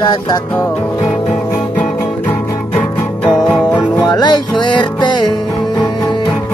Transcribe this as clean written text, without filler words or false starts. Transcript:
Sakon. Kon walay swerte.